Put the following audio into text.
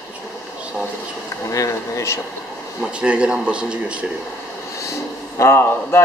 Saate basıyorum. Ne iş yaptı? Makineye gelen basıncı gösteriyor. Ha, da.